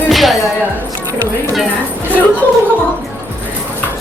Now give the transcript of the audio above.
อย่าอย่าอย่ากระโดดไม่อยู่เลยนะ